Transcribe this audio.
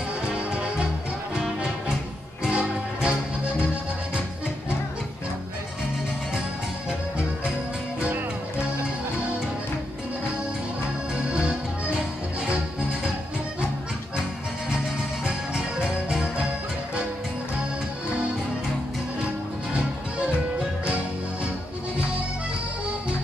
(no speech)